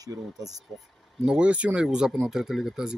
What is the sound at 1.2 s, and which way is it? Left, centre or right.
Speech, centre.